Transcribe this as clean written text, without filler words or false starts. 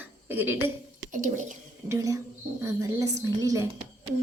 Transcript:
എങ്ങനെയുണ്ട്? അടിപൊളി. അടിപൊളിയാ. നല്ല സ്മെല്ലില്ലേ?